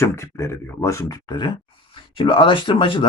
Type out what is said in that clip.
Tipleri diyor. Ulaşım tipleri. Şimdi araştırmacılar